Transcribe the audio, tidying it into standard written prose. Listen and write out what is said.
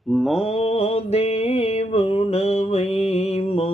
మా దేవుడవై.